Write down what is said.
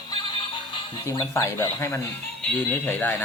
จริงๆมันใส่แบบให้มันยืนเฉยๆได้นะ